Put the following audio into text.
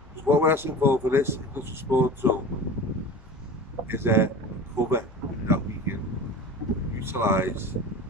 So what we're asking for this Industrial Sports Zone is a cover that we can utilise.